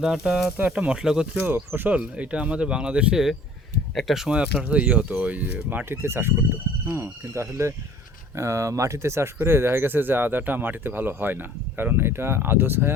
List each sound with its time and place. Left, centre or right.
0.0 s speech: centre
0.4 s speech: right
0.7 s speech: centre
1.3 s speech: right
2.0 s speech: centre
3.9 s speech: centre
4.6 s speech: centre; by 12.9 s right